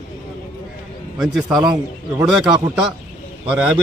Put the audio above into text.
మంచి స్థలం ఇవ్వడమే కాకుండా వారి 50.